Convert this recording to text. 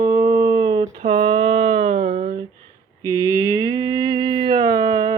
কোথায় কি?